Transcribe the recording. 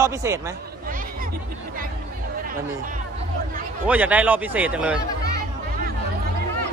รอบพิเศษไหม ไม่มี โอ้ยอยากได้รอบพิเศษจังเลย